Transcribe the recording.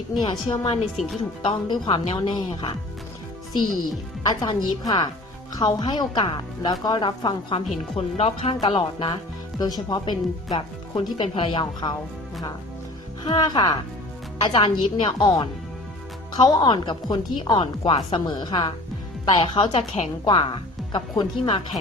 เนี่ยเชื่อมั่นในสิ่งที่ถูกต้องด้วยความแน่วแน่ค่ะ 4. อาจารย์ยิปค่ะ เขาให้โอกาสแล้วก็รับฟังความเห็นคนรอบข้างตลอดนะ โดยเฉพาะเป็นแบบคนที่เป็นภรรยาของเขานะคะ 5 ค่ะ อาจารย์ยิปเนี่ยอ่อน เขาอ่อนกับคนที่อ่อนกว่าเสมอค่ะ แต่เขาจะแข็งกว่ากับคนที่มาแข่ง